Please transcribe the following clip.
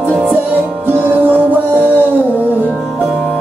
To take you away.